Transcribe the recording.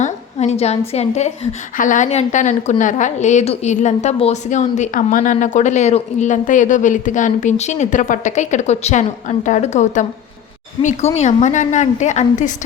అని ఝాన్సీ అంటే, అలా అని అంటాను అనుకున్నారా? లేదు, ఇల్లంతా బోసిగా ఉంది, అమ్మా నాన్న కూడా లేరు, ఇల్లంతా ఏదో వెలితిగా అనిపించి నిద్ర పట్టక ఇక్కడికి వచ్చాను అంటాడు గౌతమ్. మీకు మీ అమ్మ నాన్న అంటే అంత ఇష్టం?